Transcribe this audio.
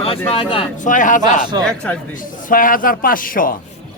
6000, 6500।